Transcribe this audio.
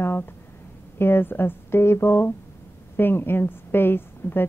Is a stable thing in space that